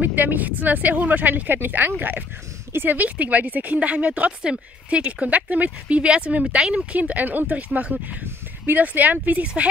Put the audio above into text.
Der mich zu einer sehr hohen Wahrscheinlichkeit nicht angreift. Ist ja wichtig, weil diese Kinder haben ja trotzdem täglich Kontakt damit. Wie wäre es, wenn wir mit deinem Kind einen Unterricht machen, wie das lernt, wie sich's verhält?